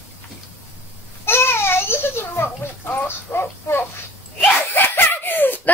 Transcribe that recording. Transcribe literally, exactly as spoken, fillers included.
Yeah, this isn't what we asked for.